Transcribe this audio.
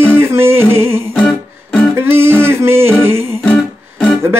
Believe me, believe me, the